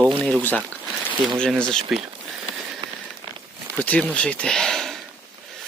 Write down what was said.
Повний рюкзак. Я його вже не зашпилю. Потрібно вже йти.